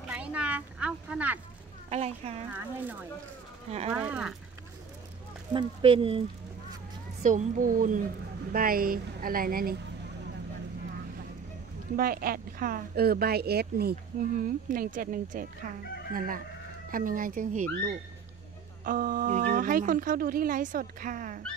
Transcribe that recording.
ไหนนะ เอ้าถนัด อะไรคะ หาให้หน่อย หาอะไร ว่า มันเป็นสมบูรณ์ใบอะไรนะนี่ ใบแอดค่ะ เออใบเอสนี่ อือหือ1717ค่ะ นั่นแหละทำยังไงจึงเห็นลูก อ๋อ อยู่ๆ ให้คนเข้าดูที่ไลฟ์สดค่ะ